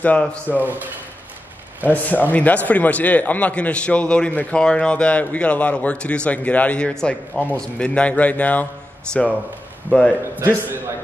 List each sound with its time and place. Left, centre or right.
0.0 s speech: centre
0.6 s a man's voice: right
1.9 s speech: left
9.8 s speech: centre
10.3 s a man's voice: right